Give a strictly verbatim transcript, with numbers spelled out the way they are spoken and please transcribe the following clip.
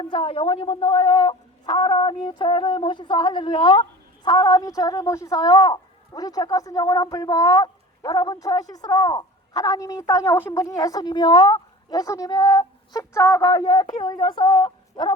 자 영원히 못 나와요. 사람이 죄를 못 씻어. 할렐루야. 사람이 죄를 못 씻어요. 우리 죄값은 영원한 불못. 여러분 죄 씻으러 하나님이 이 땅에 오신 분이 예수님이요. 예수님의 십자가에 피 흘려서 여러분.